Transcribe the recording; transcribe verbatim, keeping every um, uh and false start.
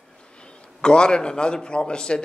God in another promise said